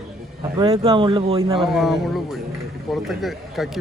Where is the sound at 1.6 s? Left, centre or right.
Centre.